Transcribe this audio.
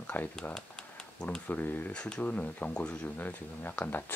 가이드가 울음소리 수준을, 경고 수준을 지금 약간 낮춰.